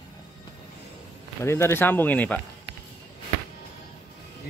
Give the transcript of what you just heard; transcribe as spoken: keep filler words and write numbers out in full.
Berarti ntar disambung ini, Pak.